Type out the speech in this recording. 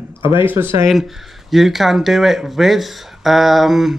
Awais was saying you can do it with